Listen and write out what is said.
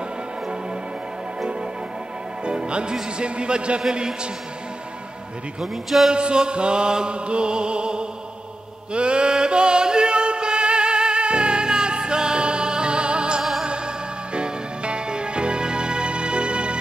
Anzi, si sentiva già felice e ricomincia il suo canto. Te voglio bene assai.